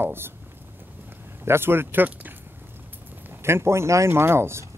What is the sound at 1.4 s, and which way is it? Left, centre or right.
Speech, right.